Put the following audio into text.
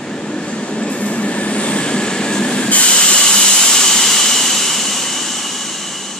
(no speech)